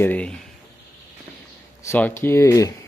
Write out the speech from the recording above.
Só que.